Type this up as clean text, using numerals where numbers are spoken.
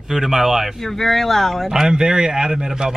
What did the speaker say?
food in my life. You're very loud. I'm very adamant about